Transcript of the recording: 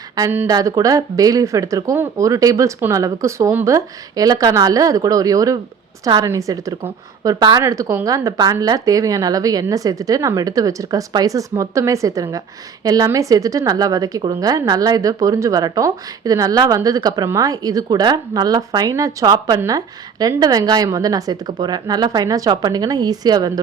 And அது கூட பே leaf எடுத்திருக்கோம். 1 டேபிள் ஸ்பூன் அளவுக்கு சோம்பு, ஏலக்காய் 4, அது கூட ஒரே ஒரு ஸ்டார் அனீஸ் எடுத்திருக்கோம். ஒரு பேன் எடுத்துக்கோங்க. அந்த பேனில் தேவையான அளவு எண்ணெய் சேர்த்துட்டு நம்ம எடுத்து வச்சுருக்க ஸ்பைசஸ் மொத்தமே சேர்த்துருங்க. எல்லாமே சேர்த்துட்டு நல்லா வதக்கி கொடுங்க. நல்லா இது பொரிஞ்சு வரட்டும். இது நல்லா வந்ததுக்கப்புறமா இது கூட நல்லா ஃபைனாக சாப் பண்ண 2 வெங்காயம் வந்து நான் சேர்த்துக்க போகிறேன். நல்லா ஃபைனாக சாப் பண்ணிங்கன்னா ஈஸியாக வந்துடும்.